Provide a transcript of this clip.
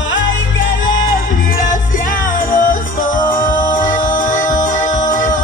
Ay, qué desgraciado soy.